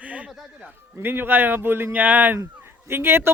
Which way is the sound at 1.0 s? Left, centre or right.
Right.